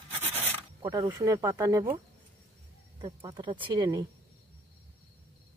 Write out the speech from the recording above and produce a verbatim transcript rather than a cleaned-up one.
কটা রসুনের পাতা নেব, তো পাতাটা ছিঁড়ে নেই।